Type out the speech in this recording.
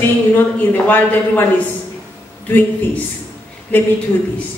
Seeing, in the world everyone is doing this. Let me do this.